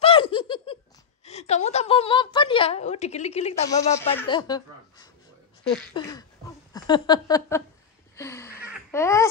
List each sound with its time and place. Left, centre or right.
0.0 s laughter: centre
1.2 s a woman's voice: left
3.9 s a woman's voice: centre
8.2 s a sound: centre
8.9 s a woman's voice: centre